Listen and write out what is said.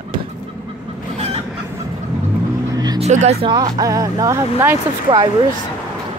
So guys, now I have 9 subscribers.